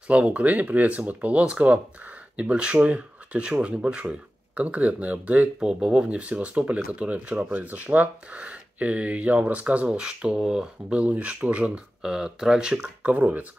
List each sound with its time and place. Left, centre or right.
0.1 s speech: right
13.1 s speech: right